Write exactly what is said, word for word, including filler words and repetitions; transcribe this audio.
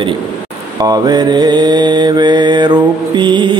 അവരെ വേറുപ്പി.